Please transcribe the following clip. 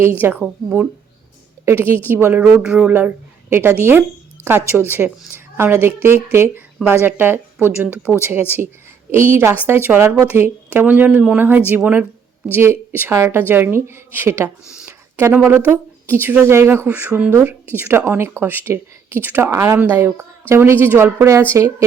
এই দেখো, এটাকে কি বলে, রোড রোলার, এটা দিয়ে কাজ চলছে। আমরা দেখতে দেখতে বাজারটা পর্যন্ত পৌঁছে গেছি। এই রাস্তায় চলার পথে কেমন যেন মনে হয় জীবনের যে সারাটা জার্নি সেটা। কেন বলো তো? কিছুটা জায়গা খুব সুন্দর, কিছুটা অনেক কষ্টের, কিছুটা আরামদায়ক। যেমন এই যে জল পড়ে আছে।